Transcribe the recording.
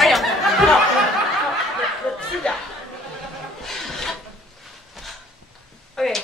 No, sit down. Okay.